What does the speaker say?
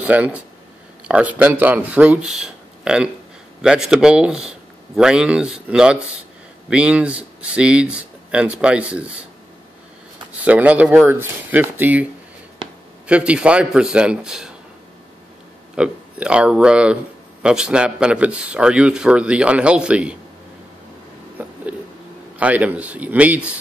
Are spent on fruits and vegetables, grains, nuts, beans, seeds, and spices. So in other words, 55% of SNAP benefits are used for the unhealthy items, meats.